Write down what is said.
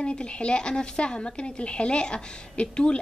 الحلاقة نفسها، مكنه الحلاقة الطول.